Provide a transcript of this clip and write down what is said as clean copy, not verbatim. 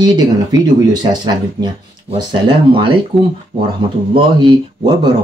Dengan video-video saya selanjutnya. Wassalamualaikum warahmatullahi wabarakatuh.